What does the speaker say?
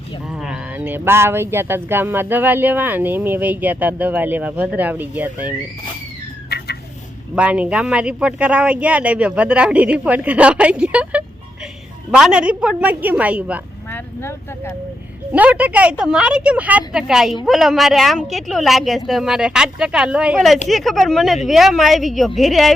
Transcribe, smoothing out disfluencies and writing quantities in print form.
હા, અને બા વહી ગયા તા ગામમાં દવા લેવા અને એમ વહી ગયા તા દવા લેવા, ભદ્રાવડી ગયા તા. એમ બાની ગામમાં રિપોર્ટ કરાવવા ગયા ને બે ભદ્રાવડી રિપોર્ટ કરાવવા ગયા. બાના રિપોર્ટમાં કેમ આવ્યું બા? મારે 9%. 9% તો મારે કેમ 7% આવ્યું? બોલો, મારે આમ કેટલું લાગે છે? તો મારે 7% લોહી. બોલો, શી ખબર, મને તો વેમ આવી ગયો ઘરે.